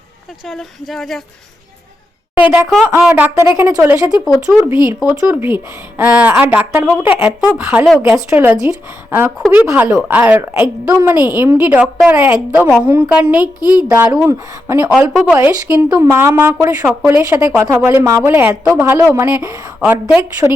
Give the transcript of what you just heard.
তো চলো যাওয়া যাক। এই দেখো ডাক্তার এখানে চলে এসেছি, প্রচুর ভিড়, প্রচুর ভিড়। আর ডাক্তারবাবুটা এত ভালো, গ্যাস্ট্রোলজির খুবই ভালো, আর একদম মানে এমডি ডক্টর, একদম অহংকার নেই, কি দারুণ। মানে অল্প বয়স কিন্তু মা মা করে সকলের সাথে কথা বলে, মা বলে এত ভালো, মানে অর্ধেক শরীর।